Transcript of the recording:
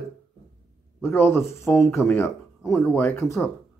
Look at all the foam coming up. I wonder why it comes up.